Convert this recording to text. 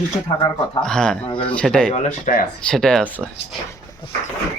থাকার কথা। হ্যাঁ, মনে করেন সেটাই। শাহিওয়ালের সেটাই আছে। সেটাই আছে।